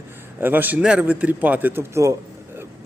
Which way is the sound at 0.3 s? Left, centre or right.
Right.